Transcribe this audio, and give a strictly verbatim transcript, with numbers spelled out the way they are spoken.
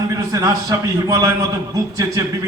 তানভীর হোসেন আশরাফি হিমালয়ের মতো বুক চেঁচিয়ে বিভিন্ন।